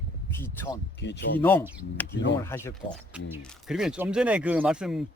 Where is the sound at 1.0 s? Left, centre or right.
Left.